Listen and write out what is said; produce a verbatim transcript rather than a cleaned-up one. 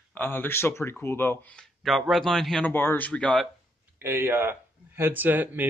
Uh, they're still pretty cool though. Got Redline handlebars. We got a uh, headset made.